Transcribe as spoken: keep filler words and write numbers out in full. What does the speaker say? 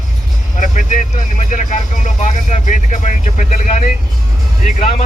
మన పెద్ద ఎత్తున నిమజ్జన కార్యక్రమంలో భాగంగా వేదిక పై నుంచి పెద్దలు కానీ ఈ గ్రామ.